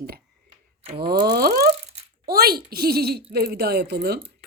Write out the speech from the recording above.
Hop. Oy. Ve bir daha yapalım.